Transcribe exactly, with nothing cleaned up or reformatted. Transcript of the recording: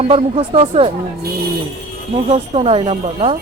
Number মুখস্থ আছে? মুখস্থ নাই নাম্বার না?